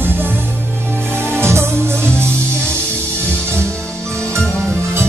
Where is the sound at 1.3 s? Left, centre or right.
Right.